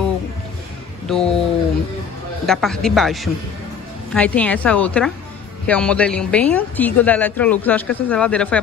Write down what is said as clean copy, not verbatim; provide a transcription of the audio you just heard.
Da parte de baixo. Aí tem essa outra, que é um modelinho bem antigo da Electrolux. Eu acho que essa geladeira foi a